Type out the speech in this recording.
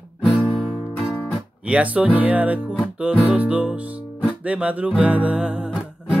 y a soñar juntos los dos de madrugada.